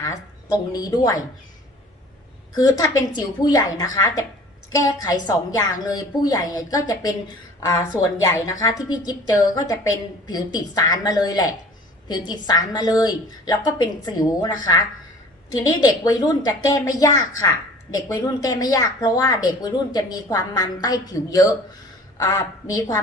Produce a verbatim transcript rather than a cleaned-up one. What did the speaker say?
ตรงนี้ด้วย คือถ้าเป็นสิวผู้ใหญ่นะคะ จะแก้ไขสองอย่างเลย ผู้ใหญ่ก็จะเป็น ส่วนใหญ่นะคะ ที่พี่จิ๊บเจอก็จะเป็นผิวติดสารมาเลยแหละ ผิวติดสารมาเลย แล้วก็เป็นสิวนะคะ ทีนี้เด็กวัยรุ่นจะแก้ไม่ยากค่ะ เด็กวัยรุ่นแก้ไม่ยาก เพราะว่าเด็กวัยรุ่นจะมีความมันใต้ผิวเยอะ มีความ